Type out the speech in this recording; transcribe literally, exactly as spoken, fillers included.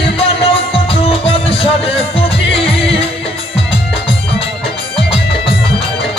বানাও কত বাদশারে ফকির।